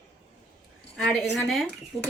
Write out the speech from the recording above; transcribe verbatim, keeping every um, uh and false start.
আর এখানে পুঁটি।